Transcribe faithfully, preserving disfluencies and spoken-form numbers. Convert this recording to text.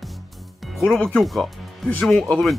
コラボ強化、デジモンアドベン。